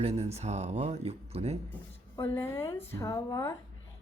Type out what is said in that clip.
원래는 4와 6분의 원래는 4와.